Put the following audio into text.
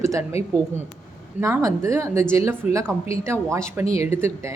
தன்மை போகும். நான் வந்து அந்த ஜெல்லை ஃபுல்லாக கம்ப்ளீட்டாக வாஷ் பண்ணி எடுத்துக்கிட்டேன்.